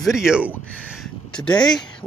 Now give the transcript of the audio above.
Video. Today